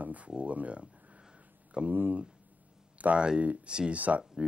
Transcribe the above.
辛苦咁樣。咁但係事實。